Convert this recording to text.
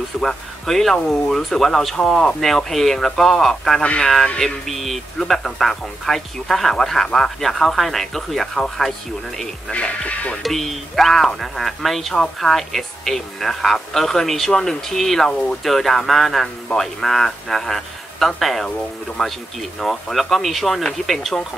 รู้สึกว่าเฮ้ยเรารู้สึกว่าเราชอบแนวเพลงแล้วก็การทำงาน MV รูปแบบต่างๆของค่ายคิวถ้าหากว่าถามว่าอยากเข้าค่ายไหนก็คืออยากเข้าค่ายคิวนั่นเองนั่นแหละทุกคน D9 นะฮะไม่ชอบค่าย SM นะครับเคยมีช่วงหนึ่งที่เราเจอดราม่านางบ่อยมากนะฮะตั้งแต่วงดงบังชินกิเนาะแล้วก็มีช่วงหนึ่งที่เป็นช่วงของ